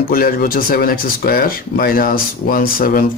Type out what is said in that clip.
করলে আসবে হচ্ছে 7x square minus 17।